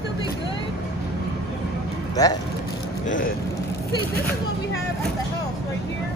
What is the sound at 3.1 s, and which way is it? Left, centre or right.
Speech, left.